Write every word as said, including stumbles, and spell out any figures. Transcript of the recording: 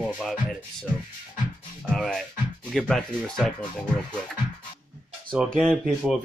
Four or five edits. So, all right, we'll get back to the recycling thing real quick. So again, people, if